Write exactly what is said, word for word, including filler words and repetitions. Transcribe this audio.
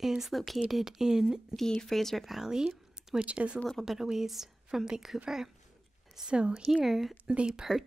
Is located in the Fraser Valley, which is a little bit of ways from Vancouver. So here they purchased.